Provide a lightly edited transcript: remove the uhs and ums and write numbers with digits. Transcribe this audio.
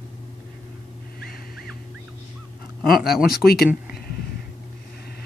Oh, that one's squeaking.